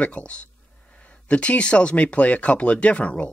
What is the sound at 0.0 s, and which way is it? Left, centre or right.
Speech, left.